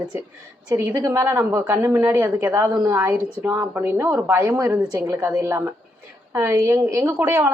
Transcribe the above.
சரி, இதுக்கு மேலே நம்ம கண்ணு முன்னாடி அதுக்கு ஏதாவது ஒன்று ஆயிடுச்சுனா அப்படின்னு ஒரு பயமும் இருந்துச்சு எங்களுக்கு. அது இல்லாமல் எங்கள் கூடயே.